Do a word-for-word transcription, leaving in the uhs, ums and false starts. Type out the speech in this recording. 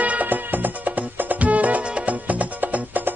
(no speech)